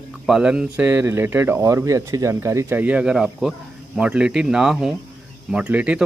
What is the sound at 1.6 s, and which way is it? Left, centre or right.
Speech, right.